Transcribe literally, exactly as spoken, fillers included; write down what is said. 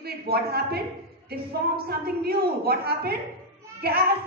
What happened? They form something new. What happened? Gas.